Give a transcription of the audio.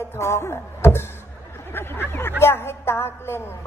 ทองอะ อย่าให้ตากเล่น